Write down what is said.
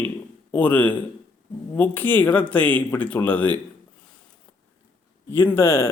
ஒரு முக்கிய இடத்தை பிடித்துள்ளது. இந்த